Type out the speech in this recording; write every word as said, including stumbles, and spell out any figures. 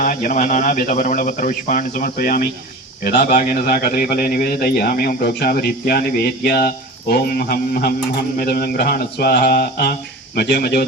నమః. నానావిధ పరిమళపత్రపుష్పాణి సమర్పయామి. యథా భాగేన సా కదలీఫలే నివేదయామి. ఓం ప్రోక్షాభిరీత్యా నివేద్య ఓం హం హం హం ఇదం గ్రహాణ స్వాహ. మజ మజో.